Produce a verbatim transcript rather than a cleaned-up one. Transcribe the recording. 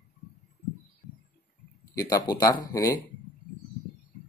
Kita putar ini.